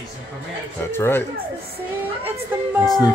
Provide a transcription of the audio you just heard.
That's right. It's the It's the